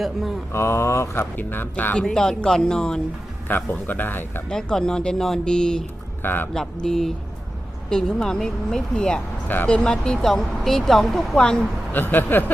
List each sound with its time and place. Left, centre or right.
0.0 s speech: centre
0.5 s speech: left
1.4 s speech: left
2.0 s speech: centre
3.5 s speech: left
4.4 s speech: centre
6.2 s speech: left
6.8 s speech: centre
11.9 s speech: left